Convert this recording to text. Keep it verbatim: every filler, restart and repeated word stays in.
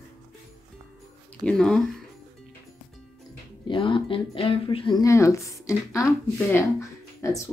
you know, yeah, and everything else. And up there, that's